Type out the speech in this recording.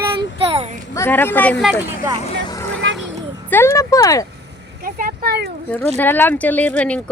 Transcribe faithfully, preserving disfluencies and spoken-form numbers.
घरापर्यंत. चल ना पळ. कसा पळू? रुद्राला आमच्या लई रनिंग.